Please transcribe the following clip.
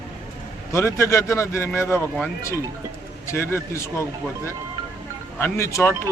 త్వరితగతిన దీని మీద ఒక మంచి చర్య తీసుకోకపోతే అన్ని చోట్ల.